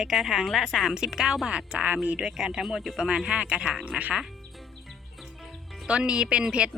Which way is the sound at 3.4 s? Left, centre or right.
Right.